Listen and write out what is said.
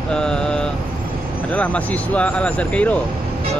Adalah mahasiswa Al-Azhar Kairo.